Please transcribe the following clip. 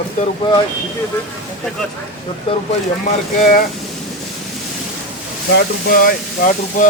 70 रुपये. किती येते? 70 रुपये. MRK. 60 रुपये, 60 रुपये.